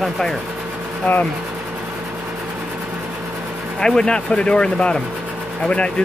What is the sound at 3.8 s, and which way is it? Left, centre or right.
Speech, centre.